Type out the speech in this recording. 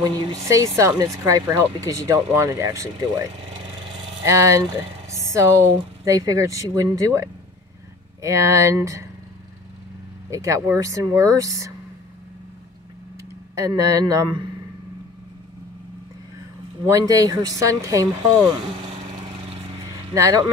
When you say something, it's a cry for help because you don't want to actually do it. And so they figured she wouldn't do it. And it got worse and worse. And then one day her son came home. Now, I don't